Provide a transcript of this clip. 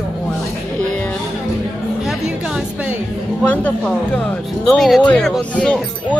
Oil. Yeah. How have you guys been? Wonderful. Good. No It's been a oil. terrible year. So